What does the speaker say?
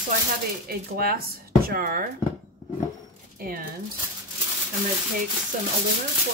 So I have a glass jar, and I'm going to take some aluminum foil.